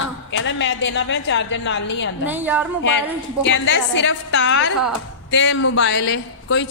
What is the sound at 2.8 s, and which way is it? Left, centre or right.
A woman's voice, left.